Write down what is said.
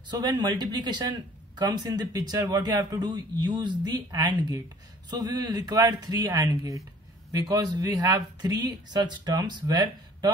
So when multiplication comes in the picture, what you have to do, use the AND gate. So we will require 3 AND gate because we have 3 such terms where